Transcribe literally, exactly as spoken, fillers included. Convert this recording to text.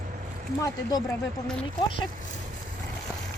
Мати добре виповнений кошик.